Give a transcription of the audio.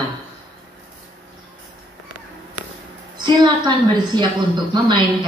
Silakan bersiap untuk memainkan.